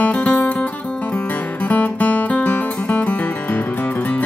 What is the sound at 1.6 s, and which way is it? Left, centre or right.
Music, left.